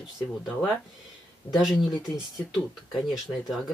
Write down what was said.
Всего дала, даже не Литинститут, конечно, это